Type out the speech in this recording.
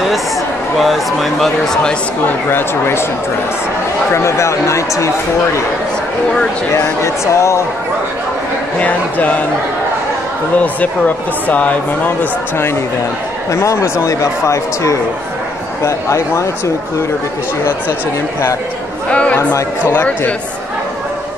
This was my mother's high school graduation dress from about 1940. It's gorgeous. And it's all hand done. The little zipper up the side. My mom was tiny then. My mom was only about 5'2", but I wanted to include her because she had such an impact on my collecting. Gorgeous.